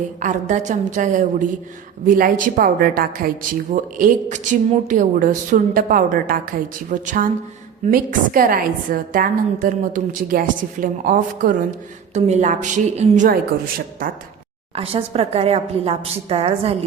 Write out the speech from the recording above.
अर्धा चमचा एवढी विलायची पावडर टाकायची व एक चिमूट एवढं सुंठ पावडर टाकायची व छान मिक्स करायचं. त्यानंतर मग तुमची गॅसची फ्लेम ऑफ करून तुम्ही लापशी एन्जॉय करू शकतात. अशाच प्रकारे आपली लापशी तयार झाली.